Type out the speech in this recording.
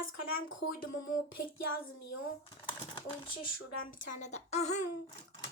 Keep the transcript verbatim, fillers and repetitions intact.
Kalem koydum ama o pek yazmıyor. Onun için şuradan bir tane de. Aha.